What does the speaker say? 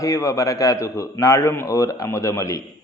வபரகாத்துஹு. நாளும் ஓர் அமுதமொழி.